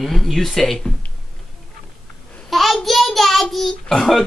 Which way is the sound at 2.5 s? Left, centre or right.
Centre.